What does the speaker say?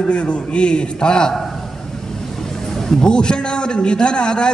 ಇದು ಈ ಸ್ಥಳ. ಭೂಷಣ ಅವರ ನಿಧನ ಆದಾಗ.